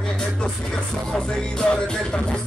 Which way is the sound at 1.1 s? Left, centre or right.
Centre.